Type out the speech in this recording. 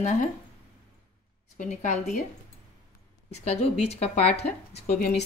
है, इसको निकाल दिए। इसका जो बीच का पार्ट है इसको भी हम इस